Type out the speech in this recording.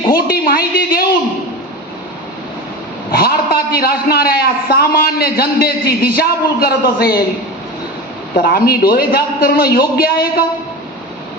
खोटी माहिती देऊन भारतातील असणाऱ्या या सामान्य जनतेची दिशाभूल करत असेल तर आम्ही डोळेझाक करणं योग्य आहे का?